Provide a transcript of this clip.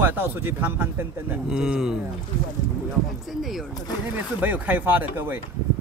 到处去攀攀登登的。真的有人。对，那边是没有开发的，各位。